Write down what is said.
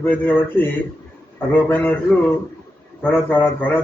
కాబట్టి రూపాయి నోట్లు త్వర త్వర త్వర.